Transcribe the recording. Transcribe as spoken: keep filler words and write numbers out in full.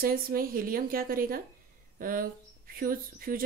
में हीलियम क्या करेगा, फ्यूज फ्यूजन।